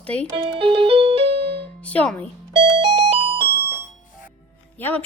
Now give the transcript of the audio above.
Сьомий. Я.